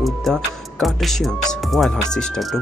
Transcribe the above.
With the Kardashians, while her sister.